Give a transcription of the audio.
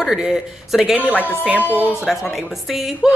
Ordered it. So they gave me like the sample, so that's what I'm able to see. Woo.